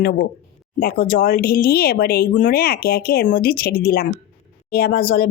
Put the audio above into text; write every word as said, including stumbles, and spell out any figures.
নেবো। দেখো জল ঢেলিয়ে এবার এইগুলোরে একে একে এর মধ্যে ছেড়ে দিলাম। এ আবার জলে।